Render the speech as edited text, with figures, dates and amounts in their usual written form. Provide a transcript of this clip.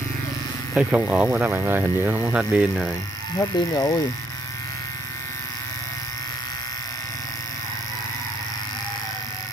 Thấy không ổn rồi đó bạn ơi, hình như nó không hết pin rồi. Hết pin rồi.